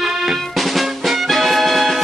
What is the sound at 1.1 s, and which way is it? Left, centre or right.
Music, centre.